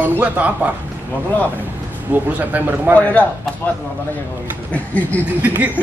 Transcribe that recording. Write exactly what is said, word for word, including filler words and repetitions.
Tahun gue atau apa? Ulang tahun lo kapan emang? dua puluh September kemarin. Oh yaudah, pas banget ulang tahun aja kalau gitu.